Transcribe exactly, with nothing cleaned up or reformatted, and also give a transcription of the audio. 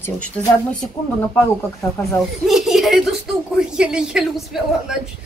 Что-то за одну секунду на полу как-то оказался. Не, я эту штуку еле-еле успела, она.